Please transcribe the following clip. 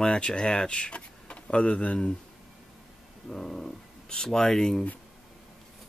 Unlatch a hatch other than sliding.